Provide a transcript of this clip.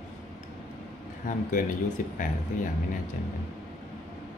ห้ามเกินอายุ 18สักอย่างไม่แน่ใจเหมือนกัน